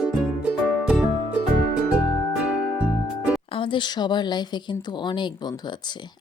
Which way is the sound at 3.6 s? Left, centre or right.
Left.